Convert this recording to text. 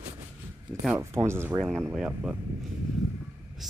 It kind of forms as a railing on the way up, but.